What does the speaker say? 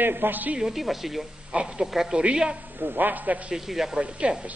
Βασίλειο, τι βασίλειο, αυτοκρατορία που βάσταξε 1000 χρόνια και έπεσε.